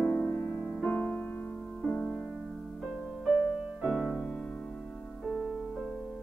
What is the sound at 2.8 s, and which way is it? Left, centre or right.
Music, centre.